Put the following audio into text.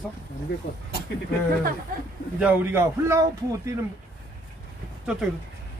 네, 이제 우리가 훌라후프 뛰는 저쪽에서.